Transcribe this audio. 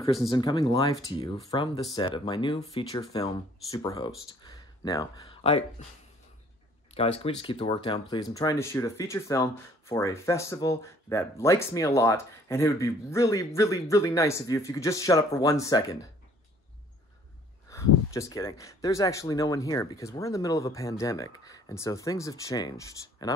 Christensen coming live to you from the set of my new feature film, Superhost. Now, guys, can we just keep the work down, please? I'm trying to shoot a feature film for a festival that likes me a lot, and it would be really, really, really nice of you if you could just shut up for 1 second. Just kidding. There's actually no one here because we're in the middle of a pandemic, and so things have changed. And I